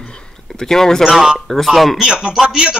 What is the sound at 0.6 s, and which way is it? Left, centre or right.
Speech, centre.